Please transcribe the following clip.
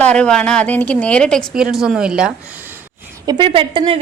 അറിവാണ്, അതെനിക്ക് നേരിട്ട് എക്സ്പീരിയൻസ് ഒന്നുമില്ല. ഇപ്പോഴും പെട്ടെന്ന്.